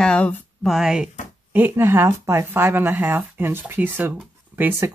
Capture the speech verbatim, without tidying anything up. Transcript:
Have my eight and a half by five and a half inch piece of basic.